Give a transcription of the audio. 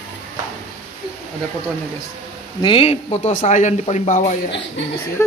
Ada fotonya, guys. Ini foto saya yang di paling bawah ya, ini, guys ya.